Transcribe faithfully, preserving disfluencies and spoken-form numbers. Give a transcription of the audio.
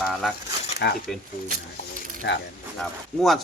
าลักษณ์ ครับ ที่เป็นปูน ครับ ครับงวด